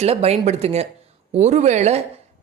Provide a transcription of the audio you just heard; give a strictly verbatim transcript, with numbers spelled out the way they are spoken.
பயன்படுத்துங்க. ஒருவேளை.